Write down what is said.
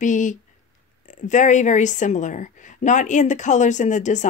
be very, very similar. Not in the colors and the design.